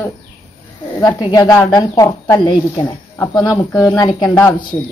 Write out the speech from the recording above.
Vertical garden പുറത്തല്ലേ ഇരിക്കണേ, അപ്പോൾ നമുക്ക് നനയ്ക്കേണ്ട ആവശ്യമില്ല.